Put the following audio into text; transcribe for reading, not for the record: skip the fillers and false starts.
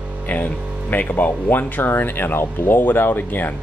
And make about one turn, and I'll blow it out again.